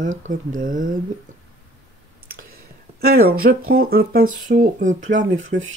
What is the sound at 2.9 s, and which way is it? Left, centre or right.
Speech, right.